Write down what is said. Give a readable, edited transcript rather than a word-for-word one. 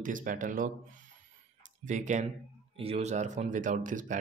This pattern lock, we can use our phone without this pattern.